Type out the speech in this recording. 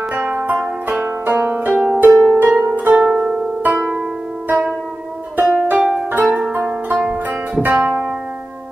(no speech)